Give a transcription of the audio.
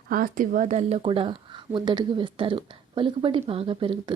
ఆస్తి వివాదాల్లో కూడా ముందడుగు వేస్తారు. పలుకుబడి బాగా పెరుగుతుంది.